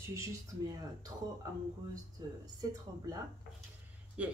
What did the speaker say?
Je suis juste mais trop amoureuse de cette robe-là. Il y a